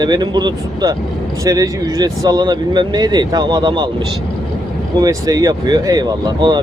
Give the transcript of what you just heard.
Benim burada tutup da bu seyirci ücretsiz alana bilmem neye değil. Tamam, adam almış. Bu mesleği yapıyor. Eyvallah. Ona.